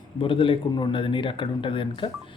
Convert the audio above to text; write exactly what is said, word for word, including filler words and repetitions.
బురద లేకుండా ఉండదు, నీరు అక్కడ ఉంటుంది కనుక.